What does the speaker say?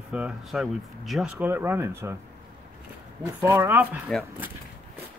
So we've just got it running, so we'll fire it up. Yeah.